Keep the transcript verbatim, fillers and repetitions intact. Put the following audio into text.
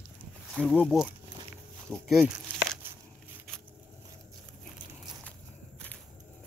Good little boy. It's okay.